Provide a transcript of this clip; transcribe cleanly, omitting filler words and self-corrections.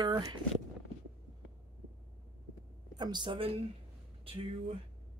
M7 to